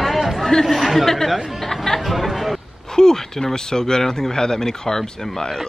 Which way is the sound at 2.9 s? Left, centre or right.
Centre.